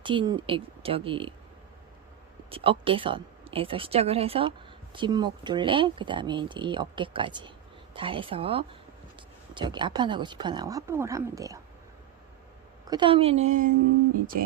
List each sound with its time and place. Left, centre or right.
0.0 s speech: centre
2.5 s speech: centre
12.9 s speech: centre